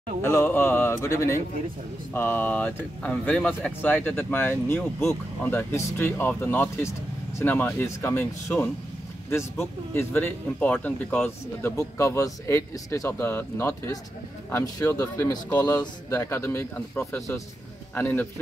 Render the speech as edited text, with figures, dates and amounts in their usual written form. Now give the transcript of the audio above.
Hello, good evening. I'm very much excited that my new book on the history of the Northeast cinema is coming soon. This book is very important because the book covers 8 states of the Northeast. I'm sure the film scholars, the academic and the professors, and in the film